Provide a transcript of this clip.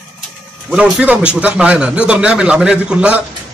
ولو ال feeder مش متاح معانا نقدر نعمل العملية دي كلها.